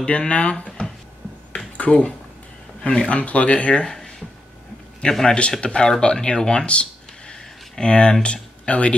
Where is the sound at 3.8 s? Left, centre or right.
Centre.